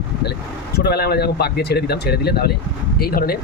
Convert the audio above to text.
তাহলে ছোটোবেলায় আমরা যেরকম পাক দিয়ে ছেড়ে দিতাম, ছেড়ে দিলে তাহলে এই ধরনের।